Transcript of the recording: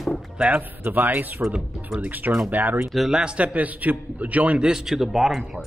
theft device for the external battery. The last step is to join this to the bottom part.